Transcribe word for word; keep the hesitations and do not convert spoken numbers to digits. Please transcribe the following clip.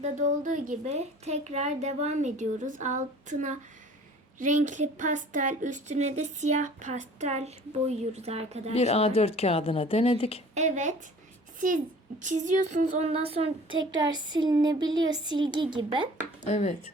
Da olduğu gibi tekrar devam ediyoruz. Altına renkli pastel, üstüne de siyah pastel boyuyoruz arkadaşlar. Bir A dört kağıdına denedik. Evet. Siz çiziyorsunuz, ondan sonra tekrar silinebiliyor silgi gibi. Evet.